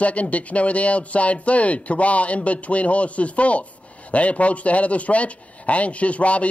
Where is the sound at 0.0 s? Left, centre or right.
Left.